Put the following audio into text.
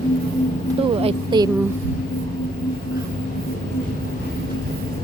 ตู้ไอติม